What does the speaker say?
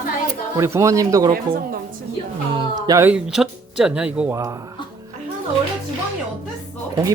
우리 부모님도 그렇고. 감성 넘친다. 야, 여기 미쳤지 않냐 이거 와. 원래 주방이 어땠어? 고기.